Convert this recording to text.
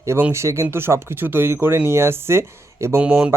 এবং সে কিন্তু সব কিছু তৈরি করে নিয়ে আসছে এবং মোহন।